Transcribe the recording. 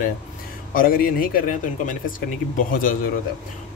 हैं, और अगर ये नहीं कर रहे हैं तो इनको मैनिफेस्ट करने की बहुत ज़्यादा ज़रूरत है।